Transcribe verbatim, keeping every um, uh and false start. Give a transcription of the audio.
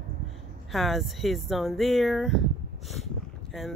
Has his down there, and